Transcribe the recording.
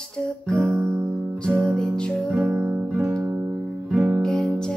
Too good to be true. Can't.